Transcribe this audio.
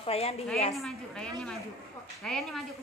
Ryan dihias. Ryannya maju, Ryannya maju. Ryannya maju ke